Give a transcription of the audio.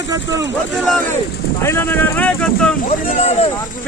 నాయకత్వం, ఐలన్న గారి నాయకత్వం.